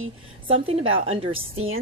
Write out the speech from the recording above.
Something about understanding.